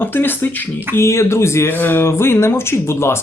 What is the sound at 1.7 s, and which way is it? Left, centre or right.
Speech, left.